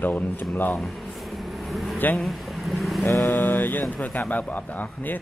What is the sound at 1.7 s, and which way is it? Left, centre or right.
Speech, centre.